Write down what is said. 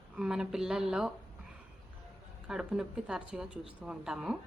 మన పిల్లల్లో కడుపు నొప్పి తరచుగా చూస్తూ ఉంటాము.